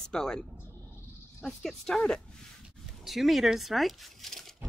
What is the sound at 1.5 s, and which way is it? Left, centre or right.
Speech, centre.